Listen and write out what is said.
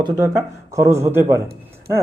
কত টাকা খরচ হতে পারে। হ্যাঁ।